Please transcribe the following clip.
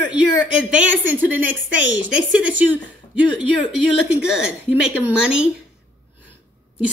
You're advancing to the next stage. They see that you're looking good. You're making money. You